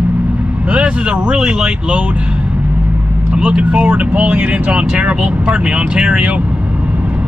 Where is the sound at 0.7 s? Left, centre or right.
Right.